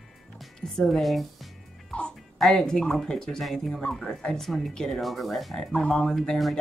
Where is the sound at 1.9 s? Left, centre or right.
Left.